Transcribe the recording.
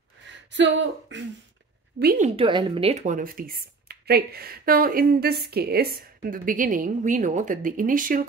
So we need to eliminate one of these, right? Now, in this case, in the beginning, we know that the initial